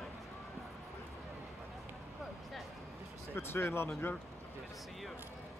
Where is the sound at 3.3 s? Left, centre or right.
Left.